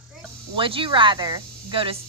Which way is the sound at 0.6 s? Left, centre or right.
Centre.